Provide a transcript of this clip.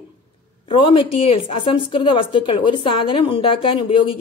Raw materials, അസംസ്കൃത വസ്തുക്കൾ, ഒരു സാധനം ഉണ്ടാക്കാൻ ഉപയോഗിക്കുന്ന.